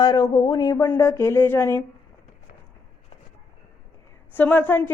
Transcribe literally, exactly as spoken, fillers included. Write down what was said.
होऊनी बंड केले ज्याने. समर्थांचे.